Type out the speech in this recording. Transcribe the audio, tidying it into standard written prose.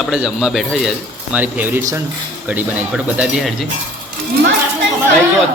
આપણે જમવા બેઠા છીએ. મારી ફેવરિટ છે ને કઢી બનાવી, પણ બતાવી દે હેડજી. ભાઈ જો.